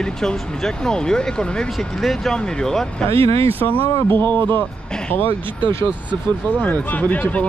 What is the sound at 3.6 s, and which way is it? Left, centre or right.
Speech, left.